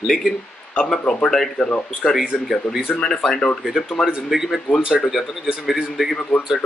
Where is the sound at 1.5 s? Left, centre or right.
Left.